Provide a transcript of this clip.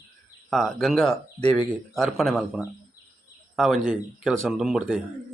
ಆ ಗಂಗಾ ದೇವಿಗೆ ಅರ್ಪಣೆ ಮಲ್ಪುನ ಆ ಒಂಜಿ ಕೆಲಸ ದುಂಬುಡ್ತಿ.